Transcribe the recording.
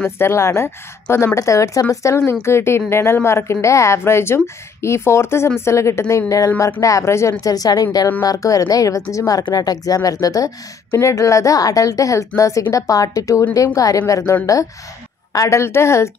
സെമസ്റ്ററിലാണ്. അപ്പോൾ നമ്മുടെ തേർഡ് സെമസ്റ്ററിൽ നിങ്ങൾക്ക് കിട്ടിയ ഇൻറ്റേർണൽ മാർക്കിന്റെ ആവറേജും ഈ ഫോർത്ത് സെമസ്റ്ററിൽ കിട്ടുന്ന ഇൻറ്റേർണൽ മാർക്കിന്റെ ആവറേജും അനുസരിച്ചാണ് ഇൻറ്റേർണൽ മാർക്ക് വരുന്നത്. 75 മാർക്കിനായിട്ട് എക്സാം വരുന്നത്. പിന്നെ ഉള്ളത് അഡൽട്ട് ഹെൽത്ത് നഴ്സിംഗിന്റെ പാർട്ട് 2-ന്റെയും കാര്യം വരുന്നുണ്ട്. Adult health